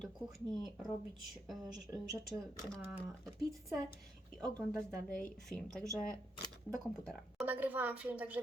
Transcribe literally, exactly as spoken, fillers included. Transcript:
Do kuchni robić e, rz- rzeczy na pizzę i oglądać dalej film. Także do komputera. Nagrywałam film, także.